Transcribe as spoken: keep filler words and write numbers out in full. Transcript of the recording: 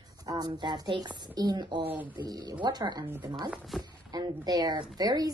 um, that takes in all the water and the mud, and they're very